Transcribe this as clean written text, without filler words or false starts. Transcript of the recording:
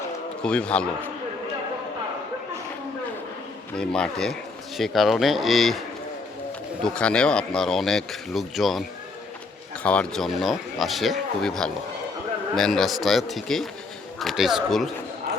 খুবই ভালো এই মাঠে। সে কারণে এই দোকানেও আপনার অনেক লোকজন খাওয়ার জন্য আসে, খুবই ভালো। মেন রাস্তায় থেকেই এটা স্কুল।